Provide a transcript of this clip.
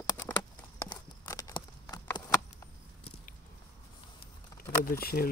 Rădăcinile.